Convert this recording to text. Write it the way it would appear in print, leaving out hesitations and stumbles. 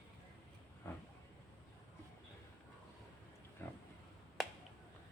ครับ ครับ